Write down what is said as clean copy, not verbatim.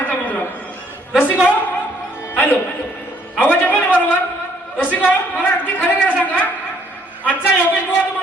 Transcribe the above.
मुद्रा. रसिको, हॅलो, आवाज येतो ना बरोबर? रसिको, मला अगदी खरं खरं सांगा, आजचा योगेश बुवा तुम्हाला.